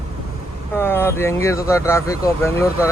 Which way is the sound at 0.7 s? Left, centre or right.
Centre.